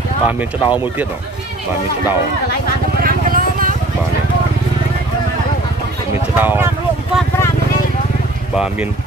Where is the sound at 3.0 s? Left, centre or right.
Right.